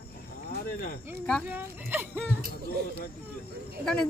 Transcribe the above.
અરે ના. કા? તમને.